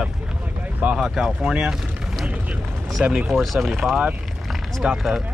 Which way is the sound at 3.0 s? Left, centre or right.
Right.